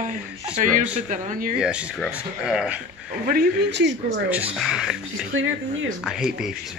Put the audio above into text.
Are you gonna put that on your? Yeah, she's gross. What do you mean she's gross? She's cleaner than you. I hate babies.